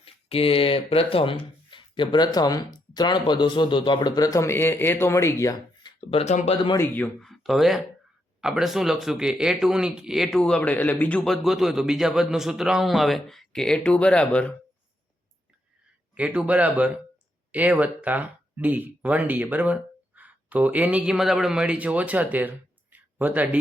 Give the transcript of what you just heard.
કે પ્રથમ ત્રણ પદો શોધો. તો આપણે પ્રથમ એ તો મળી ગયા, તો પ્રથમ પદ મળી ગયું. તો હવે આપણે શું લખશું કે એ ટુ આપણે, એટલે બીજું પદ ગોતવું હોય તો બીજા પદનું સૂત્ર શું આવે કે એ ટુ બરાબર એ વત્તા D, 1 D, બરાબર? તો એની કિંમત આપણે મળી છે ઓછા 13 વત્તા ડી.